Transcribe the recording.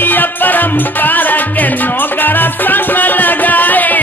अपरंपार के नौकर संग लगाए।